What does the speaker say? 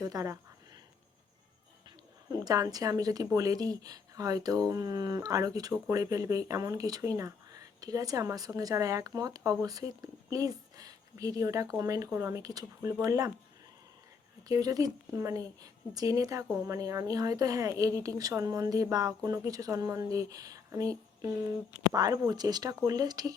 তারা জানছে আমি যদি বলে দিই হয়তো আরও কিছু করে ফেলবে, এমন কিছুই না, ঠিক আছে? আমার সঙ্গে যারা একমত অবশ্যই প্লিজ ভিডিওটা কমেন্ট করো, আমি কিছু ভুল বললাম? কেউ যদি মানে জেনে থাকো, মানে আমি হয়তো হ্যাঁ এডিটিং সম্বন্ধে বা কোনো কিছু সম্বন্ধে আমি পারবো, চেষ্টা করলে ঠিকই।